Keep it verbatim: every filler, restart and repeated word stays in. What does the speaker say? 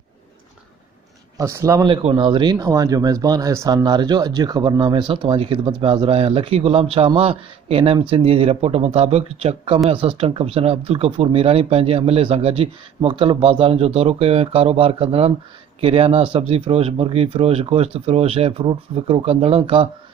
السلام عليڪم ناظرين، اوهان جو ميزبان احسان ناريجو اڄ جي خبرنامي سان توهان جي خدمت ۾ حاضر آهيان. لکي غلام شاهه مان اين ايم سنڌيء جي رپورٽ مطابق چڪ ۾ اسسٽنٽ ڪمشنر عبدالغفور ميراڻي پنهنجي عملي سان گڏجي مختلف بازارن جو دورو ڪيو ۽ ڪاروبار ڪندڙن، ڪريانا، سبزي فروش، مرغي فروش، گوشت فروش ۽ فروٽ وڪرو ڪندڙن کان.